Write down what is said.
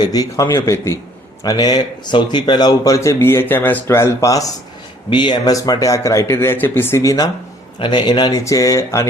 આયુર્વેદિક, homeopathy. અને સૌથી પહેલાં ઉપર છે BHMS 12 pass, BMS માટે આ ક્રાઇટેરિયા છે પીસીબીના. અને એના નીચે આની.